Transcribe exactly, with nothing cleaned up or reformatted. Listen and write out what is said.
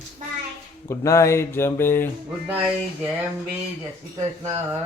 Good night, Jay Ambe. Good night, Jay Ambe, Jay Shri Krishna.